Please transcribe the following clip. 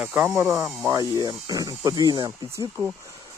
Камера має подвійну підсвітку.